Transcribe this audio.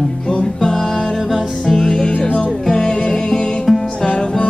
Compare Vasino che Star.